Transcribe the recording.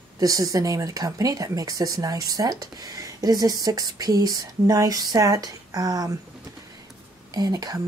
This is the name of the company that makes this knife set. It is a 6-piece knife set, and it comes